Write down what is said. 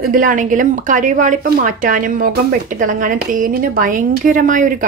ഇതിലാണെങ്കിലും കരുവാളിപ്പ് മാറ്റാനും മുഖം വെട്ടിത്തിളങ്ങാനും തേനിന് ഭയങ്കരമായ ഒരു